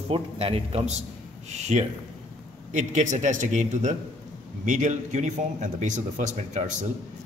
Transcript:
Foot, and it comes here. It gets attached again to the medial cuneiform and the base of the first metatarsal.